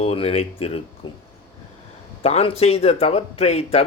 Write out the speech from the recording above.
நினைத்திருக்கும். தான் செய்த தவற்றை.